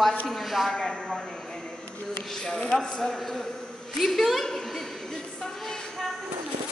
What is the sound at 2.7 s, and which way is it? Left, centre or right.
A man's voice, centre.